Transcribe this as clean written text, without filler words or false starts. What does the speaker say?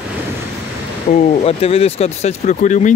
O ATV 247 procure uma.